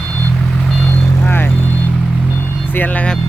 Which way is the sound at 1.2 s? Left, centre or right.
Left.